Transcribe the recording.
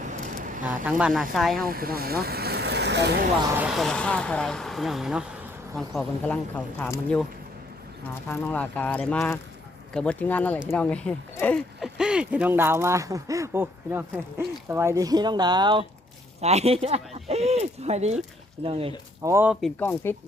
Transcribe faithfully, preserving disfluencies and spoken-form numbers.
อ่าทางบ้านนาทรายเฮาพี่น้องเนาะ แต่บ่ฮู้ว่าราคาราคาเท่าไหร่พี่น้องเนาะทางพ่อเพิ่นกำลังเข้าถามมันอยู่ อ่าทางน้องลากาได้มาเกือบเบิดทีมงานนั่นแหละพี่น้องเอ้ย เห็นน้องดาวมาโอ้พี่น้อง สบายดีน้องดาวใช่ สบายดีพี่น้องเอ้ยโอ้ปิดกล้องพิษ